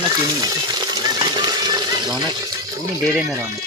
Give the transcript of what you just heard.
रौनक, रौनक, उन्हीं डेरे में रौनक।